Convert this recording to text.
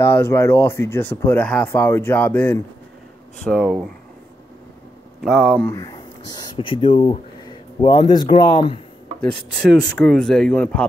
Right off you just to put a half hour job in. So what you do, well, on this Grom, there's two screws there. You're going to pop